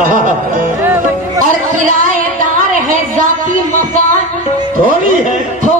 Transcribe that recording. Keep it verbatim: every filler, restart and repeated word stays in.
और किराएदार है जाती मकान थोड़ी है।